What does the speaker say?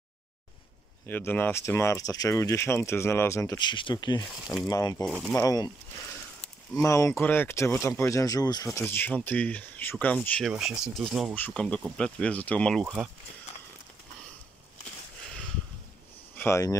11 marca, wczoraj był 10, znalazłem te trzy sztuki. Tam małą korektę, bo tam powiedziałem, że 8, to jest 10 i szukam dzisiaj, właśnie jestem tu znowu, szukam do kompletu, jest do tego malucha. Fajnie.